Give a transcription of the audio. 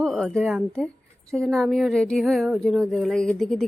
ওদের আনতে, সেজন্য আমিও রেডি হয়ে ওই জন্য দেখলাম এদিকে।